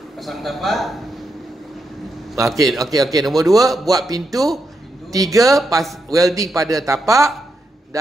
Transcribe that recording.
Pasang tapak. Okey. Nombor 2, buat pintu. 3, pas welding pada tapak.